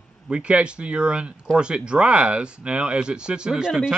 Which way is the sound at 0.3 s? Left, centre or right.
Right.